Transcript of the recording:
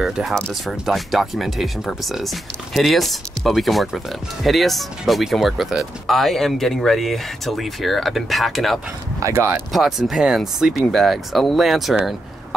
To have this for like documentation purposes. Hideous, but we can work with it. Hideous, but we can work with it. I am getting ready to leave here. I've been packing up. I got pots and pans, sleeping bags, a lantern.